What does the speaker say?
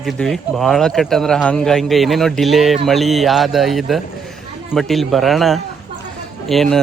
ಇದ್ವಿ ಭಾಳ ಕೆಟ್ಟ ಅಂದ್ರೆ ಹಂಗೆ ಹಿಂಗೆ ಏನೇನೋ ಡಿಲೇ, ಮಳಿ ಯಾದ ಇದು. ಬಟ್ ಇಲ್ಲಿ ಬರೋಣ ಏನು.